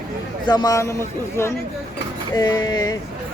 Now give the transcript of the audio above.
Zamanımız uzun.